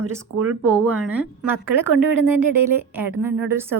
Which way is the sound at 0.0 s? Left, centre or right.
Right.